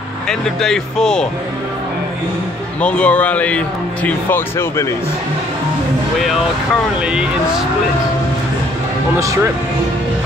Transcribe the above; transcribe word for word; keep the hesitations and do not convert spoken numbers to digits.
End of day four. Mongol Rally, Team Fox Hillbillies. We are currently in Split on the strip.